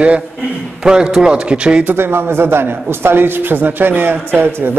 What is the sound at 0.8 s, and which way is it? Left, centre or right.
A man's voice, centre.